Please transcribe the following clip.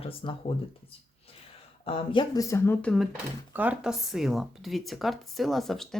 Знаходитесь. Як досягнути мету? Карта сила. Подивіться, карта сила завжди.